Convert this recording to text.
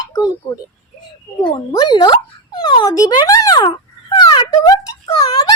এরকম করে। বোন বলল, নদী বেরো না, হাঁটু ভর্তি কাদা।